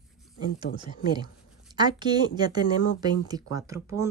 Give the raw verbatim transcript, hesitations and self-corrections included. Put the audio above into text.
Entonces, miren, aquí ya tenemos veinticuatro puntos.